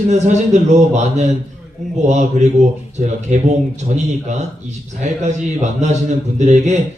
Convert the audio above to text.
사진들로 많은 홍보와 그리고 제가 개봉 전이니까 24일까지 만나시는 분들에게.